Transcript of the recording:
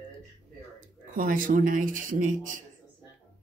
Quite ornate, isn't it?